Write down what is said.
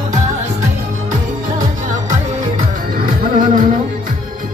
Hello, hello, hello.